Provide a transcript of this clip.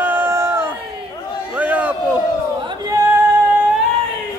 Ayyappa.